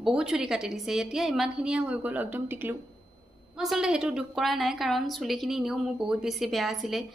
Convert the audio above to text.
বহুত চুলি কাটি দিছে, এতিয়া ইমানখিনিয়ে হৈ গ'ল, একদম টিকলু। মই আচলতে সেইটো দুখ কৰা নাই, কাৰণ চুলিখিনি এনেও মোৰ বহুত বেছি বেয়া আছিলে।